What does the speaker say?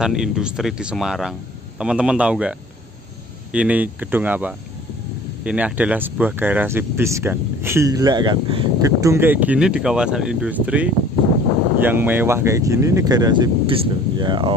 Industri di Semarang. Teman-teman tahu nggak ini gedung apa? Ini adalah sebuah garasi bis kan. Gila kan, gedung kayak gini di kawasan industri yang mewah kayak gini, ini garasi bis loh. Ya.